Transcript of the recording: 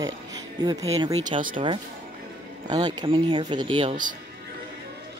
You would pay in a retail store. I like coming here for the deals.